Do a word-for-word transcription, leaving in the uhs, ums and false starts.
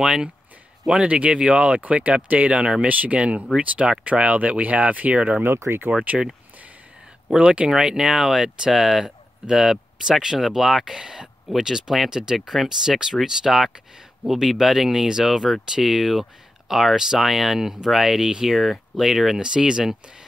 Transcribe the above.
One, wanted to give you all a quick update on our Michigan rootstock trial that we have here at our Millcreek orchard. We're looking right now at uh, the section of the block which is planted to Crimp six rootstock. We'll be budding these over to our Scion variety here later in the season.